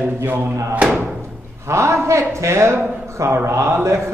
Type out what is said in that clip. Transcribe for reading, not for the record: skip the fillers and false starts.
יונה, ההיטב חרה לך?